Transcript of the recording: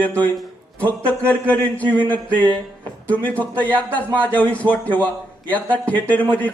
देतोय. फक्त करकरींची विनंती आहे, तुम्ही फक्त एकदाच माझ्या विश्वास ठेवा, एकदा थिएटरमध्ये.